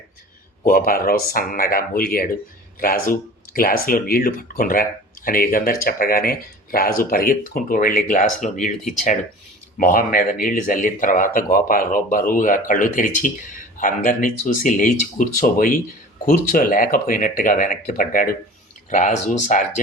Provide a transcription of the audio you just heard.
గోపాలరావు సన్నగా మూలిగాడు. రాజు, గ్లాసులో నీళ్లు పట్టుకునిరా అని యుగంధర్ చెప్పగానే రాజు పరిగెత్తుకుంటూ వెళ్ళి గ్లాసులో నీళ్లు తెచ్చాడు. మొహం మీద నీళ్లు జల్లిన తర్వాత గోపాలరావు బరువుగా కళ్ళు తెరిచి అందరినీ చూసి లేచి కూర్చోబోయి కూర్చోలేకపోయినట్టుగా వెనక్కి పడ్డాడు. రాజు సార్జెంట్.